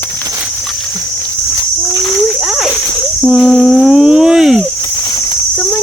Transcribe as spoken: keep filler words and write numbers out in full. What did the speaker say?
อุ้ยอ้าย โอ้ย สมัย